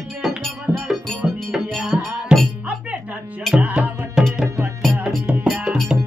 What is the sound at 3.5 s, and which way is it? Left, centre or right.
Music, centre.